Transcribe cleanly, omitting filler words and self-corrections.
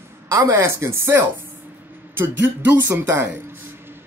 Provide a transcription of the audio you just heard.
I'm asking self to do some things.